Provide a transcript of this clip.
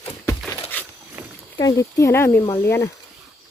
Cái gì tiền đó mình mò liền à.